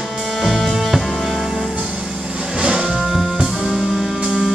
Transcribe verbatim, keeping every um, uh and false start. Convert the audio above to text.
(no speech)